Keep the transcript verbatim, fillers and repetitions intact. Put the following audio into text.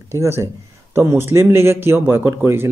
ঠিক আছে। তো মুছলিম লীগে কিয় বয়কট কৰিছিলে?